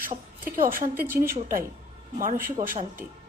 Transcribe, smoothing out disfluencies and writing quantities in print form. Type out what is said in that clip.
সব থেকে অশান্তির জিনিস ওটাই, মানসিক অশান্তি।